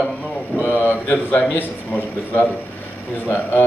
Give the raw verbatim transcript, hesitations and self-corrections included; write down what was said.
Ну, где-то за месяц, может быть, за два, не знаю.